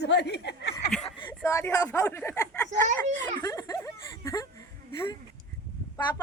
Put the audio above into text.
Sorry, sorry. பாப்பா.